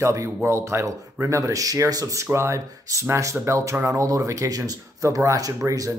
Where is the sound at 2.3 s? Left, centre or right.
Right.